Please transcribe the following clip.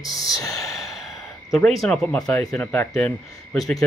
The reason I put my faith in it back then was because